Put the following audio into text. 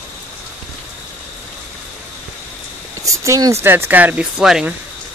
It stings that's got to be flooding.